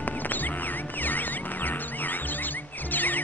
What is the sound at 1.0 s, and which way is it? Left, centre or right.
Music, left.